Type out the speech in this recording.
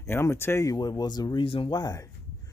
And I'm going to tell you what was the reason why.